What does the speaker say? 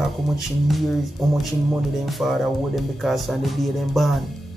How much in years, how much in money them father owe them, because on the day them born.